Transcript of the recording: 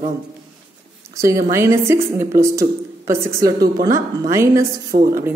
So இங்கே -6, இங்கே +2. இப்போ 6ல் 2 போனால் -4 அப்படிங்கிற.